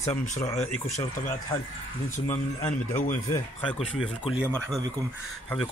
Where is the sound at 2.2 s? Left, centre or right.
Left.